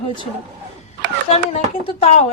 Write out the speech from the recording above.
হয়েছিল জানি না, কিন্তু তাও।